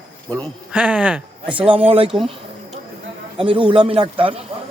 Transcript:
বলুন। হ্যাঁ হ্যাঁ হ্যাঁ। আসসালামু আলাইকুম, আমি রুহুল আমিন আক্তার।